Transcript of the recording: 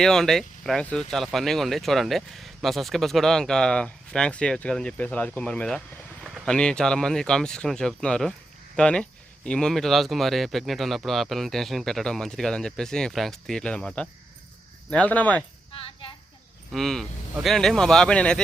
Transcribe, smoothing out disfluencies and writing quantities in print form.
ఉండే ఫ్రాంక్స్ చాలా ఫన్నీగా ఉండే చూడండి. మా సబ్స్క్రైబర్స్ కూడా ఇంకా ఫ్రాంక్స్ చేయొచ్చు కదని చెప్పేసి రాజ్కుమార్ మీద అని చాలామంది కామెంట్ సెక్షన్లో చెప్తున్నారు. కానీ ఈ మూమెంట్ రాజ్కుమారి ప్రెగ్నెంట్ ఉన్నప్పుడు ఆ పిల్లల్ని టెన్షన్ పెట్టడం మంచిది కాదని చెప్పేసి ఫ్రాంక్స్ తీయట్లేదు అనమాట. నేను వెళ్తున్నామా? ఓకేనండి, మా బాబాయ్ నేనైతే.